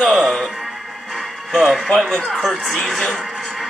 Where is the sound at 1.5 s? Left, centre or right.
Centre.